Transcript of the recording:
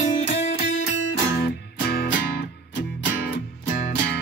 (no speech)